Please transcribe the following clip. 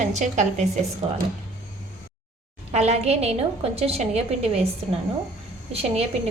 మంచిగా కలిపేసేసుకోవాలి. అలాగే నేను కొంచెం శనగపిండి వేస్తున్నాను. ఈ శనగపిండి.